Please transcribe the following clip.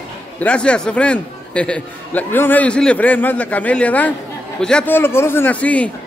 Gracias, Efren. Yo no me voy a decirle Efren, más la Camelia, ¿verdad? Pues ya todos lo conocen así.